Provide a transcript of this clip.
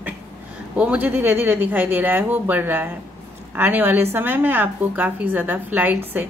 वो मुझे धीरे धीरे दिखाई दे रहा है, वो बढ़ रहा है। आने वाले समय में आपको काफ़ी ज़्यादा फ्लाइट से।